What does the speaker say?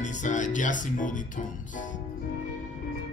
It's jazzy moody tones.